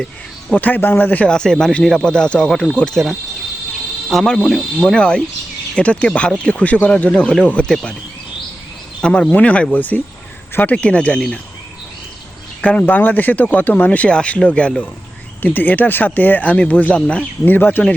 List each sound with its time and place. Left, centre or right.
0.5 s speech: left
1.3 s speech: centre
9.0 s speech: centre; by 10.8 s left
10.8 s speech: centre
12.8 s speech: left
15.4 s speech: left